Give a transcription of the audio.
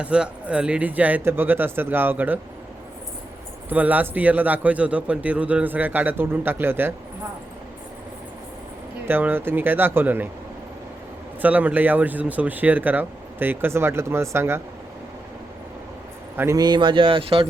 असं लेडीज जे आहेत ते बघत असतात गावाकडं. तुम्हाला लास्ट इयरला दाखवायचं होतं, पण ते रुद्रने सगळ्या काड्या तोडून टाकल्या होत्या, त्यामुळे ते मी काय दाखवलं नाही. चला म्हटलं यावर्षी तुमच्यासोबत शेअर करावं. तर हे कसं वाटलं तुम्हाला सांगा. आणि मी माझ्या शॉर्ट.